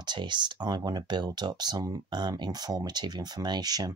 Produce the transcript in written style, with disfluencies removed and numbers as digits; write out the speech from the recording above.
Artist, I want to build up some informative information.